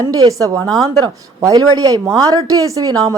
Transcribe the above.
நன்றி இயேசு. வனாந்திரம் வயல்வெளியாய் மாறட்டும் இயேசுவின் நாம.